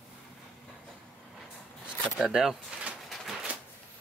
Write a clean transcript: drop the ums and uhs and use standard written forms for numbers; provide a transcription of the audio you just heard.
Just cut that down.